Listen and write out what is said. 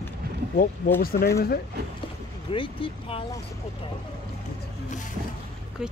What was the name of it? Gritti Palace Hotel.